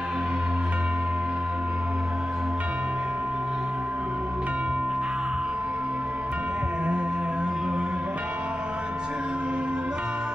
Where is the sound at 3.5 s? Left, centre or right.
Right.